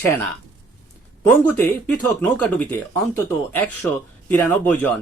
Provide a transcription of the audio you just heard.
সেনা। কঙ্গোতে পৃথক নৌকাডুবিতে অন্তত 193 জন।